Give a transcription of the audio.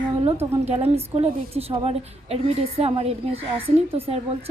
হলো, তখন গেলাম স্কুলে, দেখছি সবার অ্যাডমিট এসেছে, আমার অ্যাডমিট আসেনি। তো স্যার বলছে।